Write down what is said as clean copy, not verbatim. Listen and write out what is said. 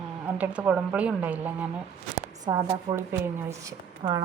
എന്റെ അടുത്ത് കുടംപുളി ഉണ്ടായില്ല, ഞാൻ സാധാ പുളി പിഴിഞ്ഞൊഴിച്ച്. വേണം.